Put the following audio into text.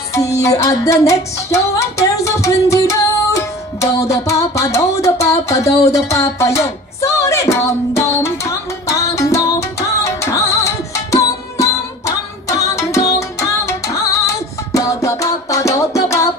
See you at the next show and tell a friend you know. ドドパパドドパパドドパパヨ。それドンドンパンパンドンパンパンドンドンパンパンドンパンパン。ドドパパドドパ。